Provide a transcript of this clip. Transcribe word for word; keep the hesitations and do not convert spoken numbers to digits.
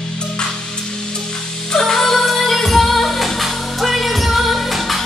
Oh, when you're gone, when you're gone.